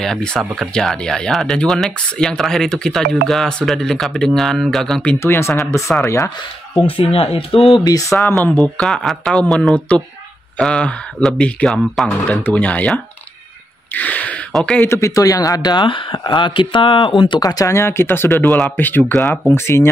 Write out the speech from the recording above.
Ya, bisa bekerja dia ya. Dan juga next yang terakhir itu kita juga sudah dilengkapi dengan gagang pintu yang sangat besar ya. Fungsinya itu bisa membuka atau menutup lebih gampang tentunya ya. Oke, itu fitur yang ada. Kita untuk kacanya kita sudah dua lapis juga. Fungsinya.